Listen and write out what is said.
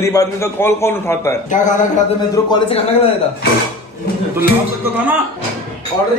गरीब आदमी का कॉल कौन उठाता है? क्या खाना खिलाता? मैं तेरे कॉलेज से खाना खिलाया था। तो ला सकता था ना। ऑर्डर।